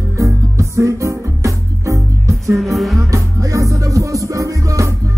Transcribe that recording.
See? General. I also the first Grammy go.